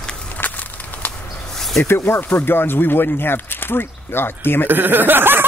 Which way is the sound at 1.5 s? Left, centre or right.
Centre.